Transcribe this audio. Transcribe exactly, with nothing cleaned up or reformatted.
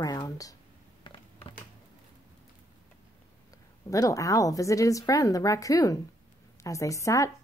Round. Little Owl visited his friend, the raccoon. As they sat